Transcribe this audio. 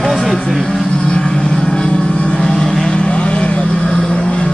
Pozīciju.